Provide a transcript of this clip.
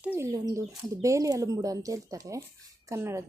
ಇಲ್ಲೊಂದು ಅದು ಬೇಲಿ ಅಲುಂಬುಡ ಅಂತ ಹೇಳ್ತಾರೆ ಕನ್ನಡದಲ್ಲಿ.